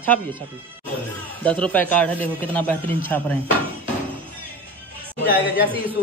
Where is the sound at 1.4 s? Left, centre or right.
Centre.